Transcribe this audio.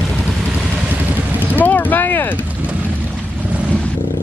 Smart man.